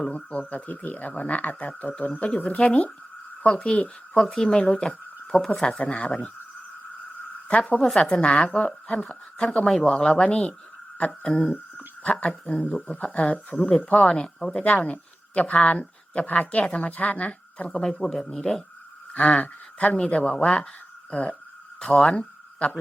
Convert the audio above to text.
หลงโกรธกับทิฏฐิอภนะอัตตาตัวตนก็อยู่กันแค่นี้ พวกที่ไม่รู้จักพบพระศาสนาปะนี่ ถ้าพบพระศาสนาก็ท่านก็ไม่บอกเราว่านี่ พระ สมเด็จพ่อเนี่ยพระพุทธเจ้าเนี่ยจะพาแก้ธรรมชาตินะท่านก็ไม่พูดแบบนี้เด้ ท่านมีแต่บอกว่า ถอนกับ